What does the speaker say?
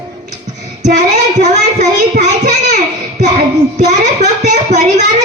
જ્યારે એક જવાન શહીદ થાય છે ને, ત્યારે ફક્ત એક પરિવાર.